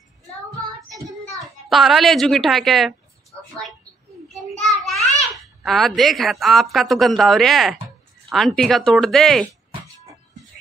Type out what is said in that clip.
तारा ले जूंगी ठा के। हाँ देख, आपका तो गंदा हो रहा है, आंटी का तोड़ दे।